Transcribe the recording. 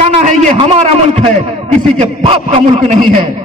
है, ये हमारा मुल्क है, किसी के बाप का मुल्क नहीं है।